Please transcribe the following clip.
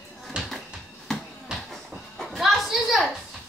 Got scissors.